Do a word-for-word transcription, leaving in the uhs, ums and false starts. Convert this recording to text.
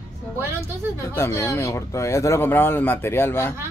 Bueno, entonces mejor todavía. También Mejor todavía. Solo compraban el material, va. Ajá.